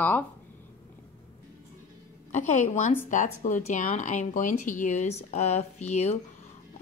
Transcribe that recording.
Off. Okay, once that's glued down, I am going to use a few